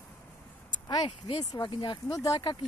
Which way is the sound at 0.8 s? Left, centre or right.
Left.